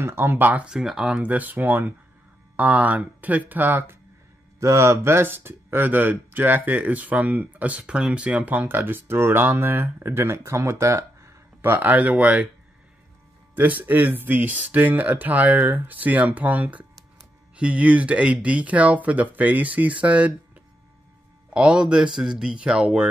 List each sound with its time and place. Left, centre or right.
0.0 s speech: right
0.7 s speech: centre
1.2 s speech: right
4.6 s speech: right; by 12.4 s centre
13.6 s speech: right
21.5 s speech: centre